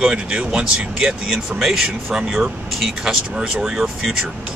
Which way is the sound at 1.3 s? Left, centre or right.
Centre.